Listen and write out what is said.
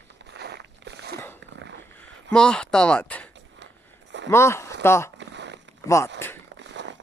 Mahtavat. Mahtavat.